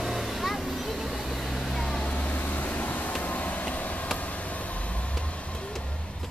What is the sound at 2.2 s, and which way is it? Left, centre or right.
Vehicle, left.